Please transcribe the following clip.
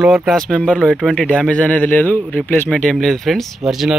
Lower cross మెంబర్లో ఎటువంటి damage అనేది లేదు, రీప్లేస్మెంట్ ఏం లేదు ఫ్రెండ్స్. ఒరిజినల్.